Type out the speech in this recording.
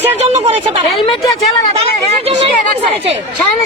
কিসের জন্য করেছে তারা? হেলমেট দিয়ে ছেলেরা তারা কিসের জন্য এরকম করেছে?